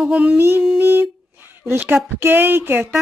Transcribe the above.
Con Minnie, il cupcake.